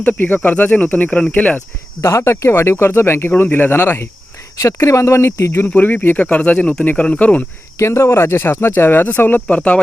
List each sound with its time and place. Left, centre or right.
0.2 s speech: left
2.0 s speech: left
4.6 s speech: left
5.6 s speech: left
6.3 s speech: left
7.8 s speech: left
9.6 s speech: left